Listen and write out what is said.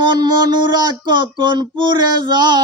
মন মনুরা কখন পুরে।